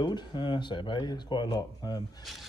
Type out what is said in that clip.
Say about it, it's quite a lot.